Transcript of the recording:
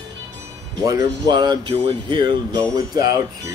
Wonder what I'm doing here alone without you.